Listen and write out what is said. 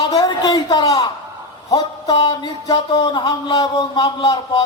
তাদেরকেই তারা হত্যা, নির্যাতন, হামলা এবং মামলার পথ।